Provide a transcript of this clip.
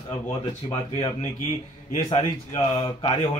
बहुत अच्छी बात कही आपने कि ये सारी कार्य।